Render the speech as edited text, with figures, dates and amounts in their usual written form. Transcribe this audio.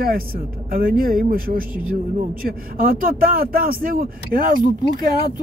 е истината. Абе, ние имаше още едно момче. Ама то там с него една злополука, една.